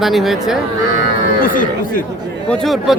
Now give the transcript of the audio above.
আমদানি হয়েছে। প্রচুর প্রচুর। প্রচুর।